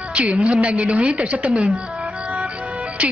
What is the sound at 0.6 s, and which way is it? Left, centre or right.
Speech, right.